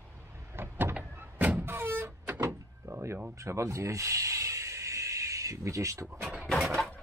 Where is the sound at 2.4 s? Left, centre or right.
Right.